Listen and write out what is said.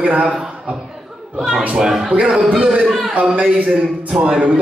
We're gonna have a, I can't swear. We're gonna have a blooming amazing time. And we've